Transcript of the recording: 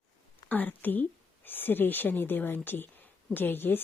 आरती Shri शनिदेवांची. जय जय.